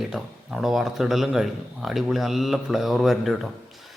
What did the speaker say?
കേട്ടോ. നമ്മുടെ വറുത്തിടലും കഴിഞ്ഞു. അടിപൊളി നല്ല ഫ്ലേവർ വരുന്നുണ്ട് കേട്ടോ.